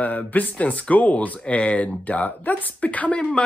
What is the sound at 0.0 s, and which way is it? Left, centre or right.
Speech, left.